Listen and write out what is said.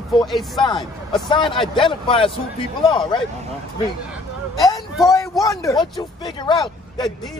For a sign. A sign identifies who people are, right? Read. And for a wonder. Once you figure out that these